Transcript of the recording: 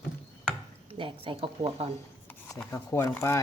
แดกใส่ข้าวคั่วก่อน ใส่ข้าวคั่วลงไป